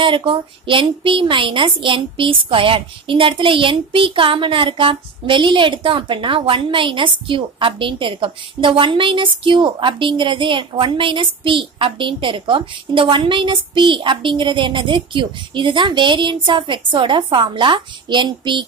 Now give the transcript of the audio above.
இருக்கும்? NP minus NP square. இந்த இடத்துல என்பி காமனா இருக்கா? வெளியில எடுத்தோம் அப்படின்னா 1 மைனஸ் கியூ அப்படின்ட்டு இருக்கும். இந்த 1 மைனஸ் கியூ அப்படிங்கிறது 1 மைனஸ் பி அப்படின்ட்டு இருக்கும். இந்த 1 மைனஸ் பி அப்படிங்கிறது என்னது? கியூ. இதுதான் வேரியன்ஸ் ஆஃப் எக்ஸோட ஃபார்முலா, என்பி.